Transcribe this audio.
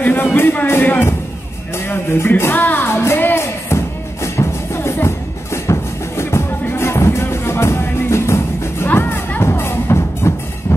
Es la prima de Elegante. Elegante, el primo. A, B, C. Eso lo sé. No te puedo llegar a tirar una patada en Ah, tapo.